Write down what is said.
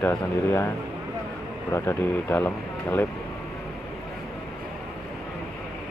Sendirian berada di dalam nyelip.